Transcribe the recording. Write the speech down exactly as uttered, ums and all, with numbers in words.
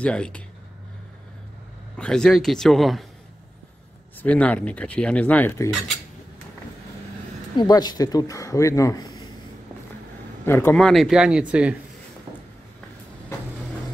Хазяйки. Хазяйки цього свинарника, чи я не знаю, хто його. Ну, бачите, тут видно наркомани, п'яниці.